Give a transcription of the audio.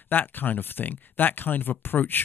That kind of thing, that kind of approach.